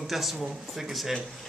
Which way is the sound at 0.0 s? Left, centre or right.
Centre.